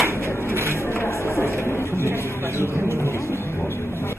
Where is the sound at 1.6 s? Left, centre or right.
Left.